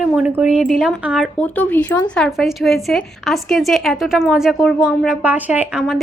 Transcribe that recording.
মনে করিয়ে দিলাম। আর ও তো ভীষণ সারপ্রাইজড হয়েছে আজকে যে এতটা মজা করব আমরা বাসায়। আমাদের।